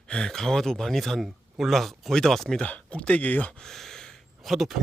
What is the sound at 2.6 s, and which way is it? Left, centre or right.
Speech, left.